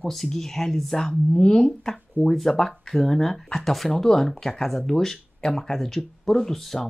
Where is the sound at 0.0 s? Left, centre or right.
Centre.